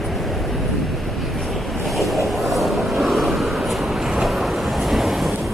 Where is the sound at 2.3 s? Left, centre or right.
Centre.